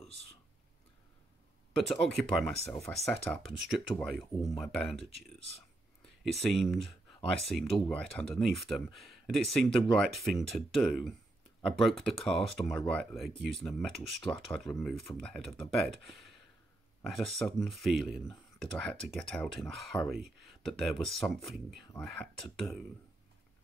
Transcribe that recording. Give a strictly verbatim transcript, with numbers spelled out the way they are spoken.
But to occupy myself, I sat up and stripped away all my bandages. It seemed I seemed all right underneath them, and it seemed the right thing to do. I broke the cast on my right leg using a metal strut I'd removed from the head of the bed. I had a sudden feeling that I had to get out in a hurry, that there was something I had to do.